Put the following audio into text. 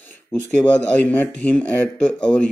उसके बाद I met him at our.